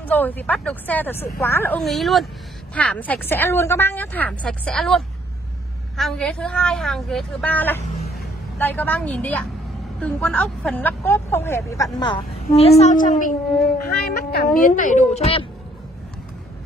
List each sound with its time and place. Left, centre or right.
0.0 s a woman's voice: centre